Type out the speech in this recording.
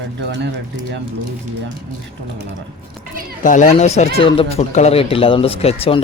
Red വേണമെങ്കിൽ red ചെയ്യാം, blue ചെയ്യാം, നമുക്ക് ഇഷ്ടമുള്ള കളറ്. തലേന്ന് സെർച്ച് ചെയ്തിട്ട് ഫുഡ് കളർ കിട്ടില്ല, അതുകൊണ്ട് സ്കെച്ച് കൊണ്ട്.